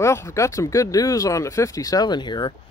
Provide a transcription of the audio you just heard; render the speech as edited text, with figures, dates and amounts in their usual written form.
Well, I've got some good news on the 57 here.